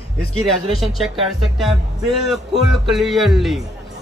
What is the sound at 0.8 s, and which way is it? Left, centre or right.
A man's voice, centre.